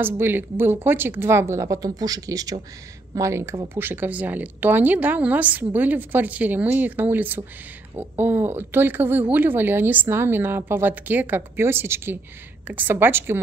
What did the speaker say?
Был котик, два было, потом Пушик еще, маленького Пушика взяли. То они, да, у нас были в квартире, мы их на улицу только выгуливали, они с нами на поводке, как песечки, как собачки.